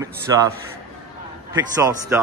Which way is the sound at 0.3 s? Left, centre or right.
Centre.